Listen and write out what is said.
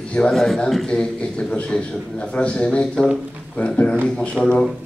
Llevar adelante este proceso. En la frase de Néstor, con el peronismo solo